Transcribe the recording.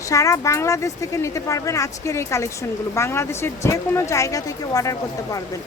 সারা বাংলাদেশ থেকে নিতে পারবেন আজকের এই কালেকশনগুলো। বাংলাদেশের যে কোনো জায়গা থেকে অর্ডার করতে পারবেন।